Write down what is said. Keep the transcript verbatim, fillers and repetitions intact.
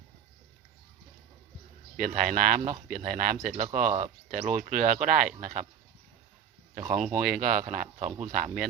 เปลี่ยนถ่ายน้ำเนาะเปลี่ยนถ่ายน้ำเสร็จแล้วก็จะโรยเกลือก็ได้นะครับ แต่ของลุงพงษ์เองก็ขนาดสองคูณสามเมตร